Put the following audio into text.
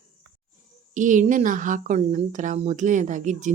ಈ ಎಣ್ಣೆನ ಹಾಕೊಂಡ ನಂತರ ಮೊದಲನೇದಾಗಿ.